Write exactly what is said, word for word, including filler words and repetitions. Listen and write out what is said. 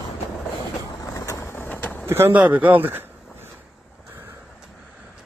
Tıkandı abi, kaldık.